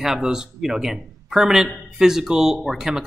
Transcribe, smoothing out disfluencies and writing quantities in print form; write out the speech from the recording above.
Have those, again, permanent physical or chemical.